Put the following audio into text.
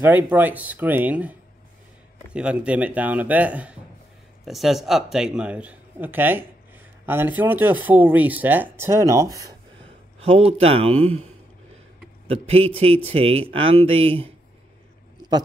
Very bright screen. See if I can dim it down a bit. That says update mode. Okay. And then if you want to do a full reset, turn off, hold down the PTT and the button.